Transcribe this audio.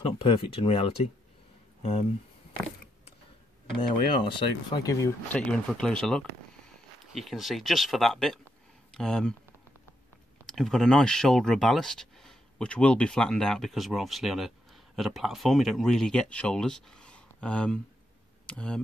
Not perfect in reality. And there we are. So if I take you in for a closer look, you can see just for that bit, we've got a nice shoulder of ballast, which will be flattened out because we're obviously at a platform. You don't really get shoulders.